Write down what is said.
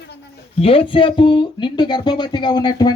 యోసేపు నిండు గర్భవతిగా ఉన్నటువంటి.